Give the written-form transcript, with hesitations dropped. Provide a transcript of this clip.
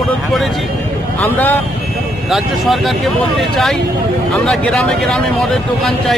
অবরোধ করেছি। আমরা রাজ্য সরকারকে বলতে চাই, আমরা গ্রামে গ্রামে মদের দোকান চাই।